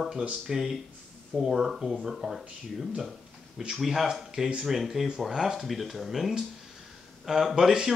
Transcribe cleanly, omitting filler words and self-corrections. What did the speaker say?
Plus K4 over R cubed, which we have, K3 and K4 have to be determined. But if you